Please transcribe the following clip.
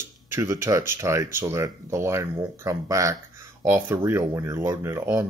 To the touch tight so that the line won't come back off the reel when you're loading it on.